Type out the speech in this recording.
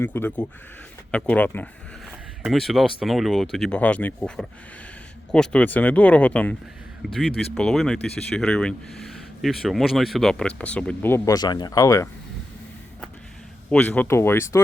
Таку акуратну. І ми сюди встановлювали тоді багажний кофр. Коштує це недорого, там 2-2,5 тисячі гривень. І все, можна і сюди приспособити, було б бажання. Але ось готова історія.